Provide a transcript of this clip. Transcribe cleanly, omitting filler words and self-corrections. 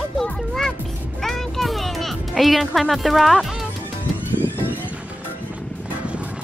Are you gonna climb up the rock?